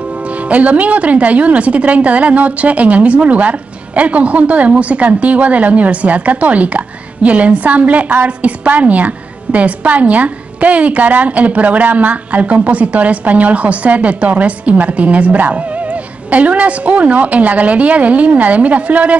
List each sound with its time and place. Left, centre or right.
0.5 s a woman's voice: right